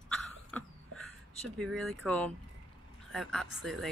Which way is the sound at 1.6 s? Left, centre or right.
Centre.